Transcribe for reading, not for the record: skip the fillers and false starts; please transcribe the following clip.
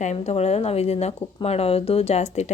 Time ತೊಗೊಳ್ಳೋದು. ನಾವು ಇದನ್ನು ಕುಕ್ ಮಾಡೋದು ಜಾಸ್ತಿ.